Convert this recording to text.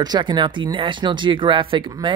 Checking out the National Geographic.